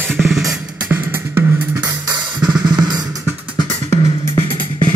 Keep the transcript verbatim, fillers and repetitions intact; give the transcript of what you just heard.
(no speech)